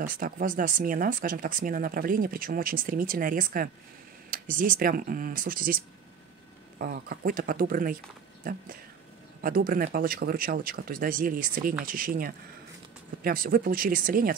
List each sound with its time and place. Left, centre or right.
0.0 s speech: right
6.8 s speech: right
9.4 s speech: right